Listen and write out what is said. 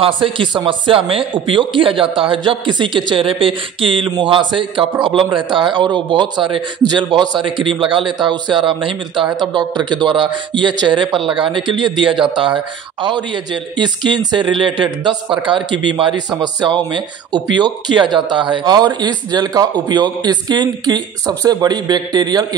मुहासे की समस्या में उपयोग किया जाता है। जब किसी के चेहरे पे कील मुहासे का प्रॉब्लम रहता है और वो बहुत सारे जेल, बहुत सारे क्रीम लगा लेता है, उससे आराम नहीं मिलता है, तब डॉक्टर के द्वारा ये चेहरे पर लगाने के लिए दिया जाता है। और ये जेल स्किन से रिलेटेड 10 प्रकार की बीमारी समस्याओं में उपयोग किया जाता है। और इस जेल का उपयोग स्किन की सबसे बड़ी बैक्टीरियल।